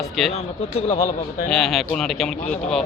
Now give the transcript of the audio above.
আজকে। আমরা তথ্যগুলো ভালো পাবো, তাই না? হ্যাঁ, কোন হাটে কেমন কি তথ্য পাওয়া।